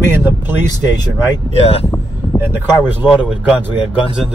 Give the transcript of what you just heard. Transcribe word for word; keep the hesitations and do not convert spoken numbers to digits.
Me in the police station, right? Yeah. And the car was loaded with guns. We had guns in the